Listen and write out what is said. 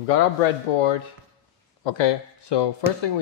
We've got our breadboard. Okay, so first thing we